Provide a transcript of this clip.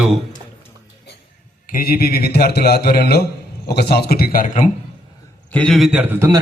KGBV విద్యార్థుల ఆధ్వర్యంలో ఒక సాంస్కృతిక కార్యక్రమం. కేజీబీ విద్యార్థులు తొందరగా.